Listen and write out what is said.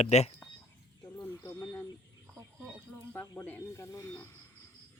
เด้ ตัวหล่นตัวมันนั่น โคกๆ ลง ปักบ่แน่นก็หล่นเนาะ